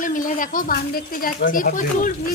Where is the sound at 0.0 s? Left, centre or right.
Left.